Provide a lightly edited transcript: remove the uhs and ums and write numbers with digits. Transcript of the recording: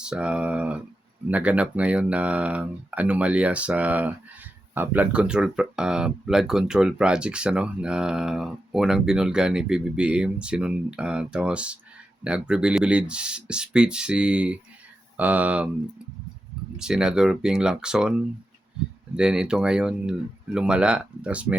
Sa naganap ngayon ng anomalya sa flood control projects, ano, na unang binulga ni PBBM, tapos nag-privilege speech si Senador Ping Lacson. Then ito ngayon lumala, tapos may